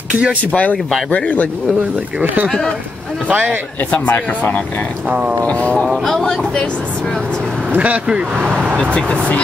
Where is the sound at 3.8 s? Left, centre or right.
Left.